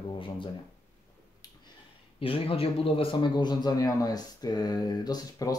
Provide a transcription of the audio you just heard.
Urządzenia. Jeżeli chodzi o budowę samego urządzenia, ona jest dosyć prosta.